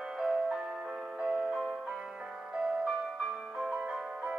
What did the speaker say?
(no speech)